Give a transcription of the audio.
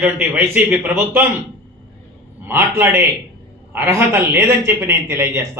YCP ప్రభుత్వం మాట్లాడే అర్హత లేదని చెప్పి నేను తెలియజేస్తాను.